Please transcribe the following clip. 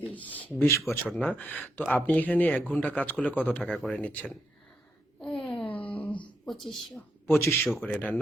20 বছর না? তো আপনি এখানে 1 ঘন্টা কাজ করলে কত টাকা করে নিচ্ছেন? 2500। 2500 করে নেন।